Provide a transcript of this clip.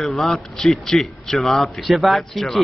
Ćevapčići, ćevapi. Ćevapčići.